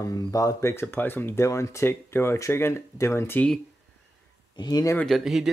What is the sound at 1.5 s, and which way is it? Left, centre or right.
Speech, left.